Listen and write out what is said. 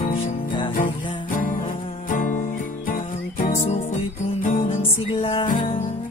Siyang dahilan, ang puso ko'y puno ng sigla.